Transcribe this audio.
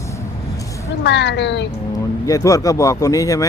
ไม่มาเลย โอ้ยายทวดก็บอกตัวนี้ใช่ไหม